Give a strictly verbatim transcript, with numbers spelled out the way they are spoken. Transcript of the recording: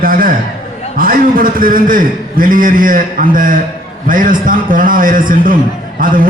ஆய்வுக்கூடத்திலிருந்து வெளியேறிய அந்த வைரஸ் தான் கொரோனா வைரஸ் என்றும் அது.